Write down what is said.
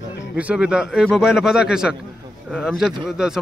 میر صاحب، دا اے موبائل پدا کیسک۔ امجد، دا۔